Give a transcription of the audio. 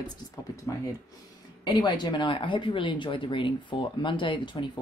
Just pop into my head. Anyway, Gemini, I hope you really enjoyed the reading for Monday, the 24th.